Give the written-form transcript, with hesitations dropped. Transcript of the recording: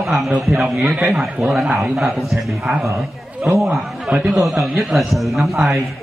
Làm được thì đồng nghĩa kế hoạch của lãnh đạo chúng ta cũng sẽ bị phá vỡ, đúng không ạ? Và chúng tôi cần nhất là sự nắm tay.